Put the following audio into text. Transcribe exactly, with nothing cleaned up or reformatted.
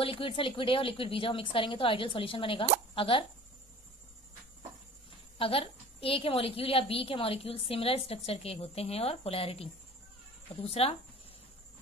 Liquid से liquid A और liquid B जब मिक्स करेंगे तो आइडियल सॉल्यूशन बनेगा। अगर अगर ए के मॉलिक्यूल या बी के molecule similar structure के होते हैं और पोलैरिटी। और दूसरा।